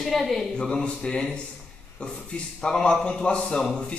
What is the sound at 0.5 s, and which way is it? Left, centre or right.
Speech, centre.